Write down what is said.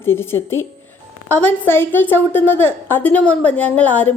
തിരിച്ചെത്തി. അവൻ സൈക്കിൾ ചവിട്ടുന്നത് അതിനു മുൻപ് ഞങ്ങൾ ആരും